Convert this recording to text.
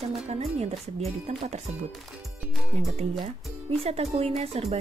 Makanan yang tersedia di tempat tersebut. Yang ketiga, wisata kuliner serba